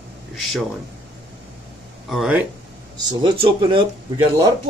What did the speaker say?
You're showing. All right, so let's open up. We got a lot of